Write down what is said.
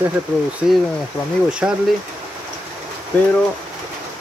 Reproducir a nuestro amigo Charlie, pero.